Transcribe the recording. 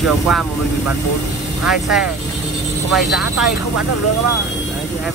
Chiều qua một mình bắn 4 2 xe. Hôm nay giã tay không bắn được nữa các bác. Đấy, thì em.